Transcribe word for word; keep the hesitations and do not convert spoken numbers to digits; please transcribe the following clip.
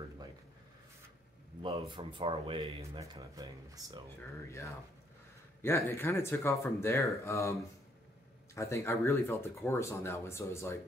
Like love from far away and that kind of thing. So sure, yeah. Yeah, and it kind of took off from there. Um, I think I really felt the chorus on that one, so it was like,